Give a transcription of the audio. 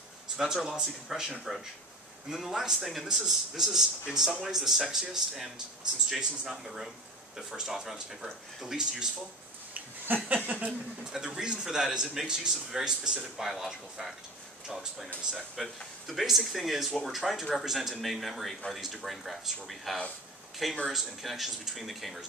So that's our lossy compression approach. And then the last thing, and this is in some ways the sexiest, and since Jason's not in the room, the first author on this paper, the least useful. And the reason for that is it makes use of a very specific biological fact, which I'll explain in a sec. But the basic thing is what we're trying to represent in main memory are these de Bruijn graphs, where we have k-mers and connections between the k-mers.